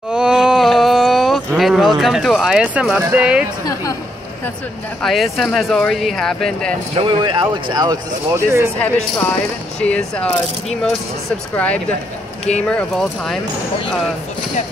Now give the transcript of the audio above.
Oh, and welcome to ISM Update. That's what ISM has already happened, and no, wait, wait, Alex, this is Hevish 5. She is the most subscribed gamer of all time.